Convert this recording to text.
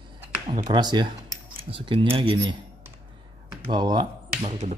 Agak keras ya. Masukinnya gini. Bawa baru ke depan.